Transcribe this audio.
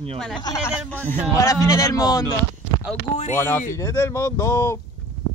Buona fine del mondo. Buona fine del mondo. Auguri. Buona fine del mondo.